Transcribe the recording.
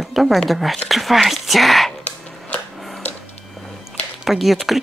Давай, давай, открывайся. Пойди открыть.